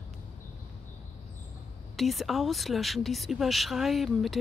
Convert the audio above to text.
Dies Auslöschen, dies Überschreiben mit